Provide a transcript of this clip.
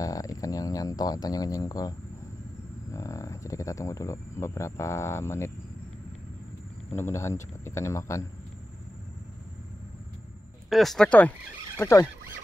Ikan yang nyantol atau yang nyenggol. Nah, jadi kita tunggu dulu beberapa menit. Mudah-mudahan cepat ikannya makan. Strike coy, strike coy.